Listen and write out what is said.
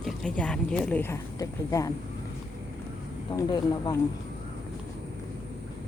จักรยานเยอะเลยค่ะ จักรยาน ต้องเดินระวัง